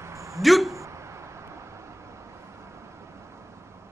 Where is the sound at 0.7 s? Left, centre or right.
Right.